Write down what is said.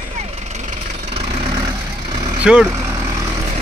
చూడు.